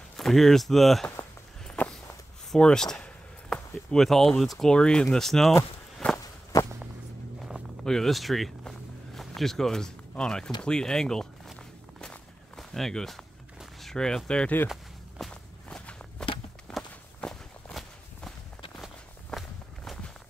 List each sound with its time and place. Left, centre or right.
0.2 s speech: centre
1.8 s walk: left
2.5 s a sound: centre
3.9 s speech: centre
4.7 s speech: centre
5.1 s speech: centre
6.0 s walk: left
7.8 s speech: centre
12.5 s speech: centre
15.2 s walk: centre
15.7 s walk: centre